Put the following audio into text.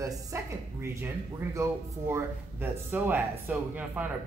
The second region, we're going to go for the psoas. So we're going to find our